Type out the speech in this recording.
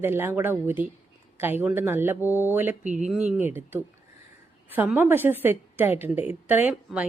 ഇതെല്ലാം കൂടെ ഊരി കൈകൊണ്ട് നല്ലപോലെ പിഴിഞ്ഞിങ്ങെടുത്തു. സംഭവം പക്ഷെ സെറ്റായിട്ടുണ്ട്. ഇത്രയും.